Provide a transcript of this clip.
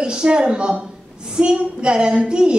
Guillermo, sin garantía.